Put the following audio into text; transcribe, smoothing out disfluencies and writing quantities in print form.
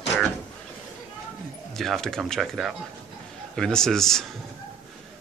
There, you have to come check it out. I mean, this is